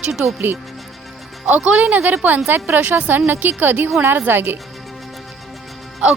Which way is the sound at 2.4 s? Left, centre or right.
Right.